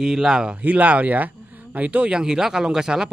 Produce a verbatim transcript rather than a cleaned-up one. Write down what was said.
Hilal, hilal ya. Nah, itu yang hilal kalau nggak salah.